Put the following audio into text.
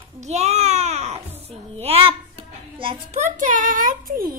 Yes, yep. Let's put it.